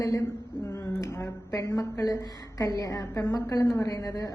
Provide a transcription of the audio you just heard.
പെൺമക്കളെന്ന് പറയുന്നത്.